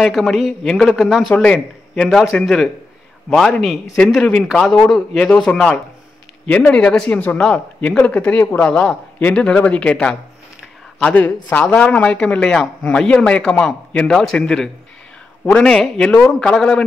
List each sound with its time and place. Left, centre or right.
0.0 s a man's voice: centre
4.5 s a man's voice: centre
11.1 s speech: left